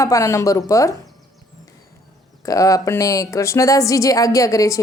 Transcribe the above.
પાના નંબર ઉપર આપણને કૃષ્ણદાસજી જે આજ્ઞા કરે છે.